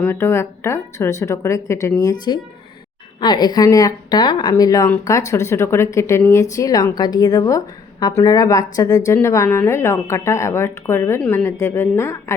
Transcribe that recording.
Tomato একটা ছোটো ছোটো করে কেটে নিয়েছি। আর এখানে একটা আমি লঙ্কা ছোটো ছোটো করে কেটে নিয়েছি, লঙ্কা দিয়ে দেবো। আপনারা বাচ্চাদের জন্য বানালে লঙ্কাটা অ্যাভয়েড করবেন, মানে দেবেন না। আর